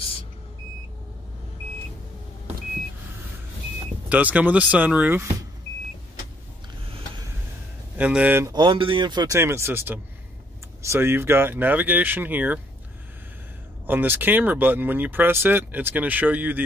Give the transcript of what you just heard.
Does come with a sunroof. And then onto the infotainment system. So you've got navigation here. On this camera button, when you press it, it's going to show you the